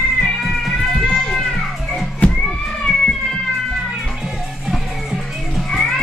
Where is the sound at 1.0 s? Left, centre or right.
Centre.